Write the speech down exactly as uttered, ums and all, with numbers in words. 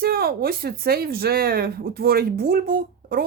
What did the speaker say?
Ось оцей вже утворить бульбу.